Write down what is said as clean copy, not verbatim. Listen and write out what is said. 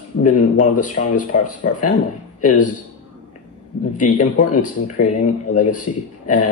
Been one of the strongest parts of our family is the importance in creating a legacy.